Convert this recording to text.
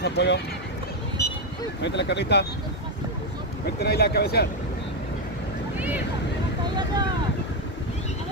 Apoyo. Mete la Carlita. Mete ahí la cabecear.